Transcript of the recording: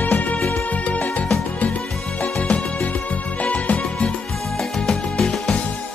(no speech)